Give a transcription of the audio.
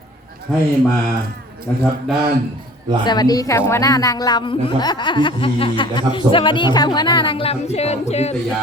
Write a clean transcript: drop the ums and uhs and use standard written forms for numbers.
ให้มานะครับด้านหลัง สวัสดีค่ะหัวหน้านางลำ นะครับพิธีนะครับ สวัสดีค่ะหัวหน้านางรำเชิญเชิญ ติยา